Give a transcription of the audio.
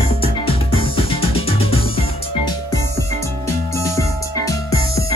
(no speech)